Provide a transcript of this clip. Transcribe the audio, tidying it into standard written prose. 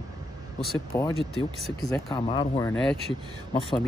Você pode ter o que você quiser, Camaro, Hornet, uma família.